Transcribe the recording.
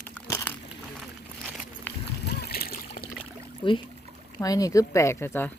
อุ้ย หอยนี่คือแปลกจ้ะ